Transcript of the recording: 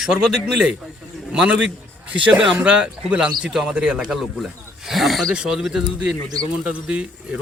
সর্বাধিক মিলে মানবিক হিসেবে আমরা খুবই লাঞ্ছিত আমাদের এই এলাকার লোকগুলা। আপনাদের সহযোগিতা যদি এই নদী ভাঙনটা যদি